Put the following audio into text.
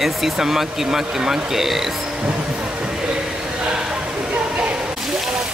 And see some monkey, monkey, monkeys.